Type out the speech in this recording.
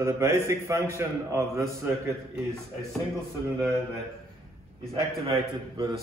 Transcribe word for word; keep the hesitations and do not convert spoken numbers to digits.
The basic function of this circuit is a single cylinder that is activated with a